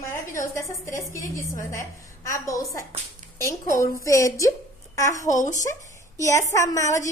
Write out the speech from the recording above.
Maravilhoso dessas três queridíssimas, né? A bolsa em couro verde, a roxa e essa mala de